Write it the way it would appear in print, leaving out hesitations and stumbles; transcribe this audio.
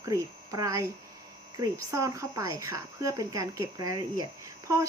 กลีบปลาย กลีบซ่อนเข้าไปค่ะ เพื่อเป็นการเก็บรายละเอียดพ่อ